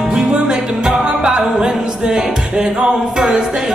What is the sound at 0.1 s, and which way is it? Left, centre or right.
Music, centre.